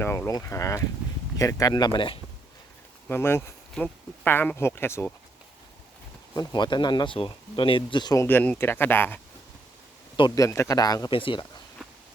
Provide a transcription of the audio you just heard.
น้องลงหาเห็ดกันละมาเนี่ย มาเมืองมันปลามาหกแท้สู มันหัวแต่นั่นเนาะสูตัวนี้ช่วงเดือนกรกฎา ต้นเดือนกรกฎาก็เป็นสิล่ะ